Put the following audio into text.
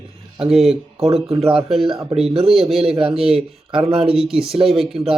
அங்கே கொடுக்கின்றார்கள். அப்படி நிறைய வேலைகள் அங்கே கருணாநிதிக்கு சிலை வைக்கின்றார்கள்.